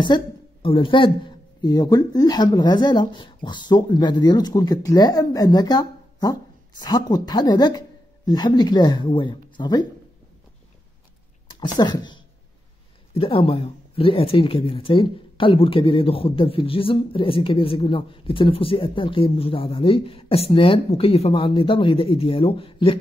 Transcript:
الأسد أو الفهد ياكل اللحم الغزالة، وخصو المعدة ديالو تكون كتلائم بانك تسحق وتطحن هذاك اللحم اللي كلاه هوايا. صافي، استخرج. إذا امايا الرئتين كبيرتين، قلب كبير يضخ الدم في الجسم، رئتين كبيرتين قلنا للتنفس أثناء القيام بمجهود عضلي، أسنان مكيفه مع النظام الغذائي ديالو.